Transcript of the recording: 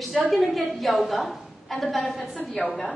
You're still going to get yoga and the benefits of yoga.